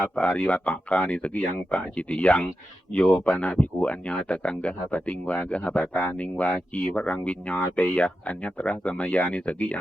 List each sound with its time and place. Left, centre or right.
0.2 s speech: left